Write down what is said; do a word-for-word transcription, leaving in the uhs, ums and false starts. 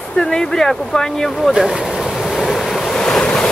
Ноября, купание в водах.